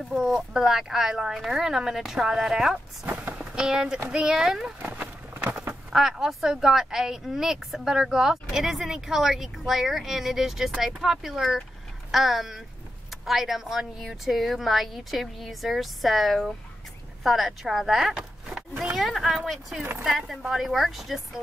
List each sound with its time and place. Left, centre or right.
0.1 s speech: centre
3.1 s vehicle: right
3.5 s speech: centre
5.4 s a sound: right
5.9 s speech: centre